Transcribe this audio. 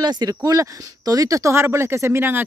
Circula. Toditos estos árboles que se miran aquí.